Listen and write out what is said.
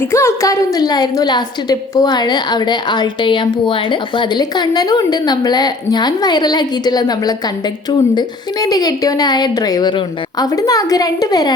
അധികം ആൾക്കാരൊന്നുമില്ലായിരുന്നു. ലാസ്റ്റ് ട്രിപ്പുമാണ്, അവിടെ ആൾട്ട് ചെയ്യാൻ പോവാണ്. അപ്പോൾ അതിൽ കണ്ണനും ഉണ്ട്, നമ്മളെ ഞാൻ വൈറലാക്കിയിട്ടുള്ള നമ്മളെ കണ്ടക്ടറും ഉണ്ട്, പിന്നെ എന്റെ കെട്ടിയോനായ ഡ്രൈവറും ഉണ്ട്. അവിടുന്ന് ആകെ 2 പേരാണ്.